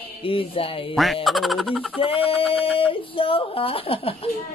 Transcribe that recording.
Is I ever say so high.